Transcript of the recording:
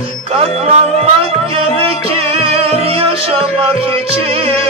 Katlanmak gerekir yaşamak için.